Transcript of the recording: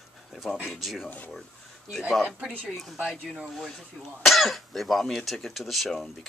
They bought me a Juno Award. I'm pretty sure you can buy Juno Awards if you want. They bought me a ticket to the show, and because